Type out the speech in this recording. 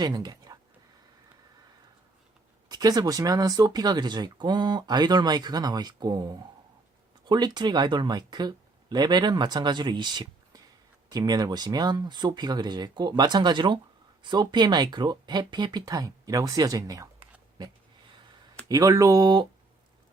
있는 게 아니라. 티켓을 보시면은 소피가 그려져 있고 아이돌 마이크가 나와 있고 홀릭트릭 아이돌 마이크 레벨은 마찬가지로 20. 뒷면을 보시면 소피가 그려져 있고 마찬가지로 소피의 마이크로 Happy Happy Time 이라고 쓰여져 있네요. 네. 이걸로.